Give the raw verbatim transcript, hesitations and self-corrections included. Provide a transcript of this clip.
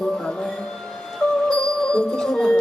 ดีกว่าไหม หรือที่แค่เรา